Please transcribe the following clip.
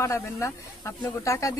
পাঠাবেন না, আপনাকে টাকা।